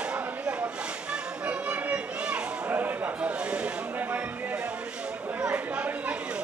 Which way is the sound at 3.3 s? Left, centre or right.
Centre.